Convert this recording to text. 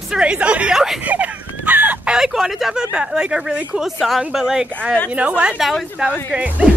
Saray's audio. I wanted to have a really cool song, but you know what? That was great.